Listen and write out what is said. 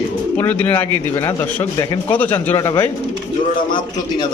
15 দিনের আগেই দিবে না। দর্শক দেখেন, কত চান জোড়াটা ভাই? জোড়াটা মাত্র 3000।